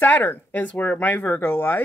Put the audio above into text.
Saturn is where my Virgo lies.